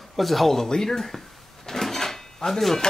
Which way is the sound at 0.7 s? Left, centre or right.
Centre.